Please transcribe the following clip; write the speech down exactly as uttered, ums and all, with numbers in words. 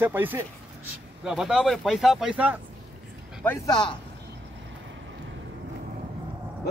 पैसे बताओ भाई, पैसा पैसा पैसा।